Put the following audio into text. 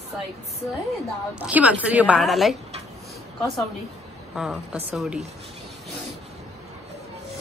के भन्छ यो भाँडालाई? कसौडी। कसौडी।